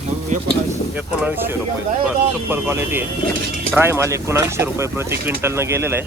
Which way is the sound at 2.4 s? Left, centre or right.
Centre.